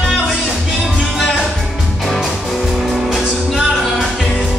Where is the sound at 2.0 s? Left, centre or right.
Centre.